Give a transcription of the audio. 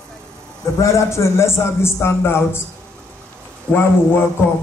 The bridal train, let's have you stand out while we welcome.